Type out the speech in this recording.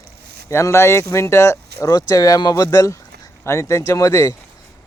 यांना एक मिनटं रोजच्या व्यायामाबद्दल आणि त्यांच्यामध्ये.